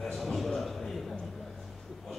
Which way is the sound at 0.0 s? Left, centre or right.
Centre.